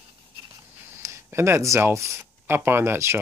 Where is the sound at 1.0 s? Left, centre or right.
Right.